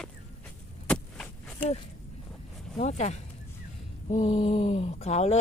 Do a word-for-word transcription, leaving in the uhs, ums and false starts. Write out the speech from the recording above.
เนาะจ้ะ โอ้ขาวเลย